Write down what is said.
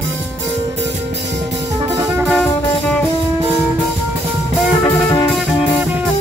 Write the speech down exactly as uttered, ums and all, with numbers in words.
(no speech)